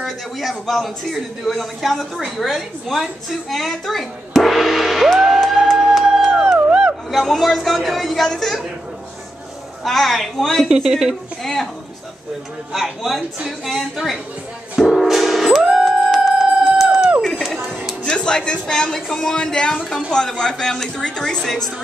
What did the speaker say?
That we have a volunteer to do it on the count of three. You ready? 1, 2, and 3. We got one more that's gonna do it. You got it too? All right, 1, 2, and all right, 1, 2, and 3. Just like this family, come on down, become part of our family. 336.